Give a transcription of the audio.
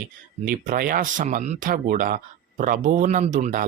నీ ప్రయాసమంతా కూడా ప్రభువునందుండాలి.